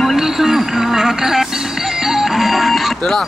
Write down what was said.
对了。